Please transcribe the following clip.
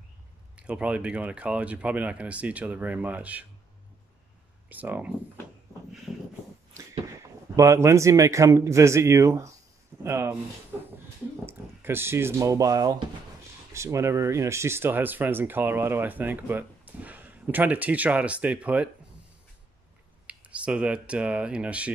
He'll probably be going to college. You're probably not going to see each other very much. So, but Lynzee may come visit you because she's mobile. Whenever, you know, she still has friends in Colorado, I think, but I'm trying to teach her how to stay put so that, you know, she